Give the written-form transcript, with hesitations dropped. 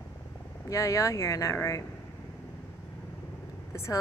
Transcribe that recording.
Yeah, y'all hearing that right. The